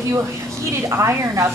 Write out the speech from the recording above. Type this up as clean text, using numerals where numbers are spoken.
If you heated iron up.